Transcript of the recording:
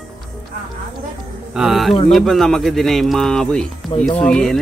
ഇനിയിപ്പം നമുക്കിതിനെ മാവ് ഈ സുയേനെ.